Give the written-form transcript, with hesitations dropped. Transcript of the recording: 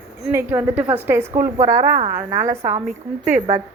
இன்றைக்கி வந்துட்டு first day ஸ்கூலுக்கு போகிறாரா, அதனால் சாமி கும்பிட்டு.